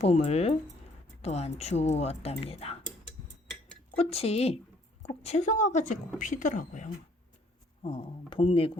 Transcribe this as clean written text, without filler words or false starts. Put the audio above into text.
봄을 또한 주었답니다. 꽃이 꼭 채송화 같이 꼭 피더라고요. 복내구.